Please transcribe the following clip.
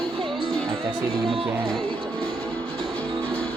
จากซีดีเมื่อกี้ฮะ